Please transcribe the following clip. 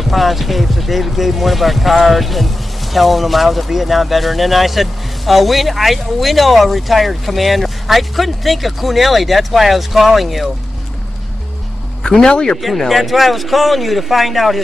Ponds Cave. So David gave him one of our cards and telling him I was a Vietnam veteran. And I said, we know a retired commander. I couldn't think of Coonelly. That's why I was calling you. Coonelly or Poonelly? That's why I was calling you to find out his